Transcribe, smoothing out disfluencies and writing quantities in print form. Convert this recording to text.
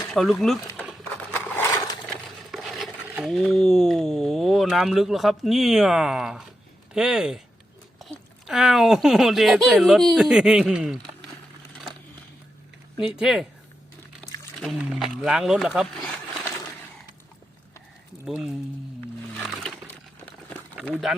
เอาลึกๆ โอ้ น้ำลึกแล้วครับ เนี่ย เท อ้าว เทใส่รถ นี่เท ล้างรถแล้วครับ บึ้ม อุ้ย ดัน